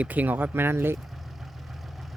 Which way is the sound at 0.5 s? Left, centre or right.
Right.